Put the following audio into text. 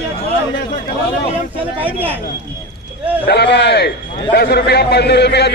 चला भाई, 10 रुपया, 15 रुपया।